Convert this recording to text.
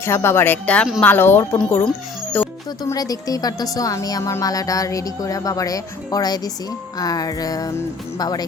বাবার একটা মালা অর্পণ করুম। তো তোমরা দেখতেই পারতেছো আমি আমার মালাটা রেডি করে বাবারে পরাই দিছি। আর বাবারে।